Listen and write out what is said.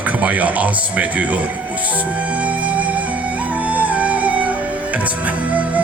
Bırakmaya azmediyor musun? Etme.